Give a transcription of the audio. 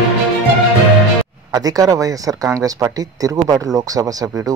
అధికార వైఎస్ఆర్ కాంగ్రెస్ పార్టీ తిరుగుబాటు లోక్సభ సభ్యుడు